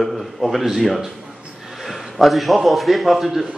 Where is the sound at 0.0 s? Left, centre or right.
Centre.